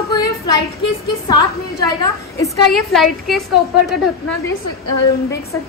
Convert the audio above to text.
को ये flight case के साथ मिल जाएगा। इसका ये फ्लाइट केस का ऊपर का ढकना देख सकते।